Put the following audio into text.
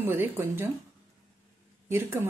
போதே கொஞ்சம் இறுக்கமாக.